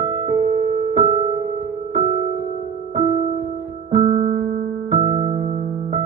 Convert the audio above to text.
(no speech)